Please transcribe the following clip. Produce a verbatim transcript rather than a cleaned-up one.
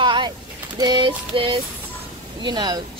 This, this, you know.